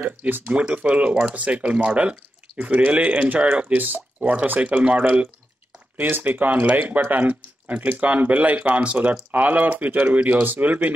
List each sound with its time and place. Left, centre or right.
0.0 s speech: right
0.5 s speech: centre
5.9 s speech: right